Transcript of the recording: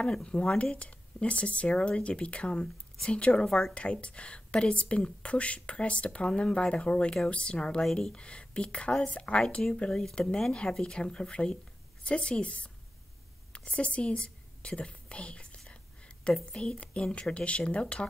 Haven't wanted necessarily to become St. Joan of Arc types, but it's been pressed upon them by the Holy Ghost and Our Lady, because I do believe the men have become complete sissies. Sissies to the faith in tradition. They'll talk.